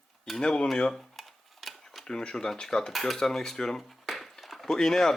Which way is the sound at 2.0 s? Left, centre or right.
Centre.